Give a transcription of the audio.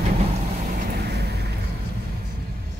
(no speech)